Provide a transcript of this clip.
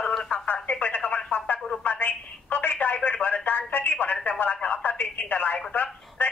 अरू अरू संस्था चाहिँ पैसा कमाउने संस्थाको रूपमा चाहिँ कतै डाइभर्ट भएर जान्छ कि भनेर चाहिँ मलाई चाहिँ असाध्यै चिन्ता लागेको छ। र।